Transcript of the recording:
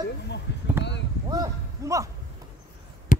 Uma.